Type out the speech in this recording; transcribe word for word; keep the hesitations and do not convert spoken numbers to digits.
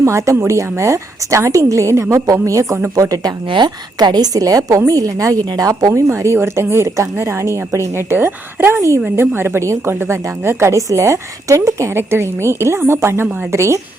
மாற்ற முடியாமல் ஸ்டார்டிங்லேயே நம்ம பொம்மையை கொண்டு போட்டுட்டாங்க. கடைசியில் பொம்மி இல்லைன்னா என்னடா, பொம்மி மாதிரி ஒருத்தங்க இருக்காங்க ராணி அப்படின்னுட்டு ராணியை வந்து மறுபடியும் கொண்டு வந்தாங்க. கடைசியில் ரெண்டு கேரக்டரையுமே இல்லாமல் பண்ண மாதிரி.